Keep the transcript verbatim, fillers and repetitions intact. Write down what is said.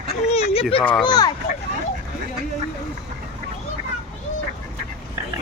Ні, не Які гарні. підходь.